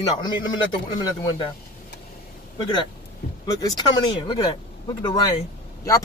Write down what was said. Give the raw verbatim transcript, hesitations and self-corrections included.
You know, let me let me let the let me let the window down. Look at that. Look, it's coming in. Look at that. Look at the rain. Y'all.